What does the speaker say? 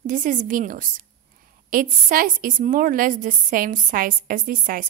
This is Venus. Its size is more or less the same size as the size